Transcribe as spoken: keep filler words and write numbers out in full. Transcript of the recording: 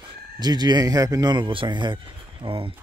Gigi ain't happy. None of us ain't happy. Um,